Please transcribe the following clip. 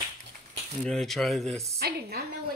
I'm gonna try this. I do not know what.